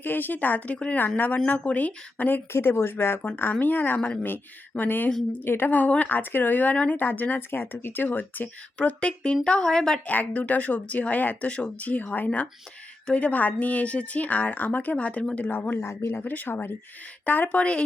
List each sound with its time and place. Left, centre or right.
0.0 s speech: left; by 10.0 s centre
10.1 s speech: left
15.4 s speech: left
16.2 s speech: left